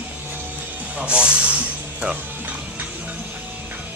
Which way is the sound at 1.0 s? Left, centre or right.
Centre.